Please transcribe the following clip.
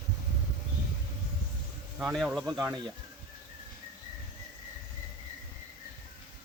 കാണുക, ഉള്ളപ്പം കാണുക.